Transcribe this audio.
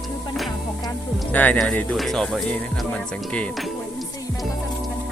คือปัญหาของการปลูก ใช่เนี่ยเดี๋ยวตรวจสอบเอาเองนะครับมันสังเกต ถั่วอินทรีย์มันก็จะมีปัญหา